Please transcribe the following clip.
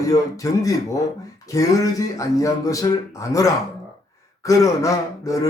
견디고 게으르지 아니한 것을 아노라. 그러나 너를